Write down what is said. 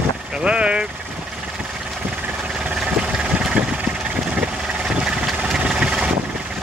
Hello?